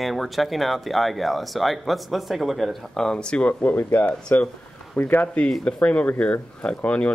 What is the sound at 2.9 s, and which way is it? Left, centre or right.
Speech, centre.